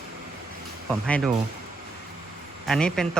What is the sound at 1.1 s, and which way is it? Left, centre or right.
Speech, centre.